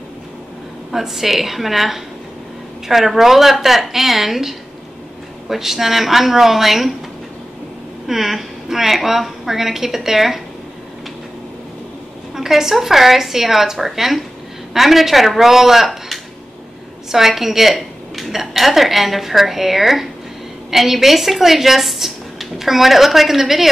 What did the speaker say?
Let's see, I'm gonna try to roll up that end, which then I'm unrolling. All right, well, we're gonna keep it there. Okay, so far I see how it's working. I'm gonna try to roll up so I can get the other end of her hair. And you basically just, from what it looked like in the video,